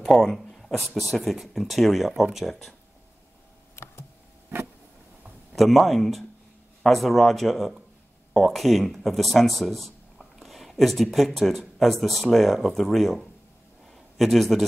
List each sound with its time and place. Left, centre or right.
0.1 s speech: centre
3.7 s computer keyboard: left
5.5 s speech: centre
13.9 s a sound: centre